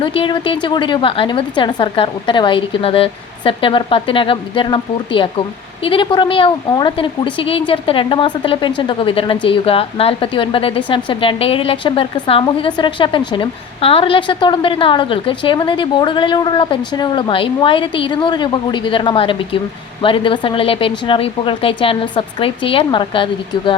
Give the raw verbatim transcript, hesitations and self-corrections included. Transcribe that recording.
എണ്ണൂറ്റി എഴുപത്തിയഞ്ച് കോടി രൂപ അനുവദിച്ചാണ് സർക്കാർ ഉത്തരവായിരിക്കുന്നത്. സെപ്റ്റംബർ പത്തിനകം വിതരണം പൂർത്തിയാക്കും. ഇതിനു പുറമെയാവും ഓണത്തിന് കുടിശ്ശികയും ചേർത്ത് രണ്ട് മാസത്തിലെ പെൻഷൻ തുക വിതരണം ചെയ്യുക. നാൽപ്പത്തി ഒൻപത് ദശാംശം രണ്ട് ഏഴ് ലക്ഷം പേർക്ക് സാമൂഹിക സുരക്ഷാ പെൻഷനും ആറ് ലക്ഷത്തോളം വരുന്ന ആളുകൾക്ക് ക്ഷേമനിധി ബോർഡുകളിലൂടെയുള്ള പെൻഷനുകളുമായി മൂവായിരത്തി ഇരുന്നൂറ് രൂപ കൂടി വിതരണം ആരംഭിക്കും. വരും ദിവസങ്ങളിലെ പെൻഷൻ അറിയിപ്പുകൾക്കായി ചാനൽ സബ്സ്ക്രൈബ് ചെയ്യാൻ മറക്കാതിരിക്കുക.